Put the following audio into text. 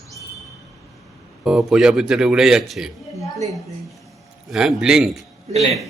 ও প্রজাপতিটা উড়ে যাচ্ছে। হ্যাঁ, ব্লিঙ্ক। প্লেন।